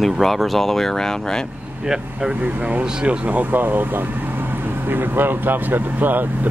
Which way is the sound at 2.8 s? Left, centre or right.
Right.